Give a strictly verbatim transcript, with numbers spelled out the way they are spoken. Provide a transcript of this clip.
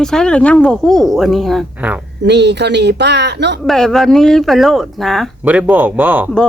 ใช้ก็ยังบ่ฮู้อันนี้ฮะ อ้าว หนีเขาหนีป้าเนาะ แบบว่านี้ไปโลดนะ บ่ได้บอกบ่ บ่.